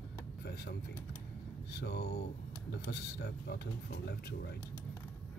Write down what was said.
Press something. So the first step button from left to right.